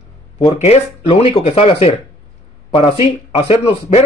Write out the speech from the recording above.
Porque es lo único que sabe hacer, para así hacernos ver.